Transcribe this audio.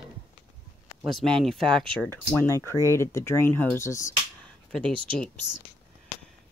Was manufactured when they created the drain hoses for these Jeeps.